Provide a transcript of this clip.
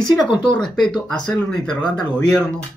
Quisiera con todo respeto hacerle una interrogante al gobierno.